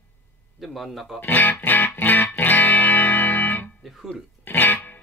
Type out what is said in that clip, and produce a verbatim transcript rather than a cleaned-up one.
で、真ん中。で、フル。